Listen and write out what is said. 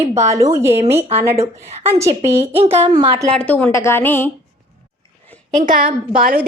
బాలు ఏమీ అనడు అని చెప్పి ఇంకా మాట్లాడుతూ ఉండగానే ఇంకా బాలు.